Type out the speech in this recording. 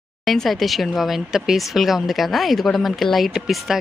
Designs అయితే చూడండి బాబు, ఎంత పీస్ఫుల్గా ఉంది కదా. ఇది కూడా మనకి లైట్ పిస్తా.